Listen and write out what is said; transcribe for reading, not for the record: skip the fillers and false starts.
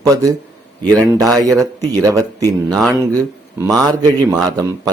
30, 2024 மார்கழி மாதம்.